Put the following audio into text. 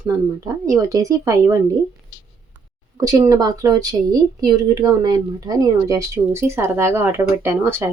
అనమాట. ఇవి వచ్చేసి 5 అండి. ఒక చిన్న బాక్స్లో వచ్చాయి, క్యూట్ క్యూట్గా ఉన్నాయన్నమాట. నేను జస్ట్ చూసి సరదాగా ఆర్డర్ పెట్టాను. అసలు.